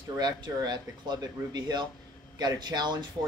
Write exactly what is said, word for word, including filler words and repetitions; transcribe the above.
Director at the club at Ruby Hill. Got a challenge for